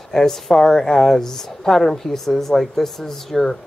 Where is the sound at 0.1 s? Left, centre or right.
Centre.